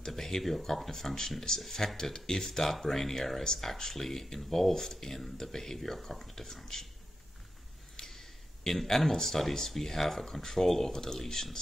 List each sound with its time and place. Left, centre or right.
0.0 s speech: centre
2.4 s speech: centre
7.9 s a sound: centre
9.4 s speech: centre